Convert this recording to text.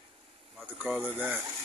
About to call it that.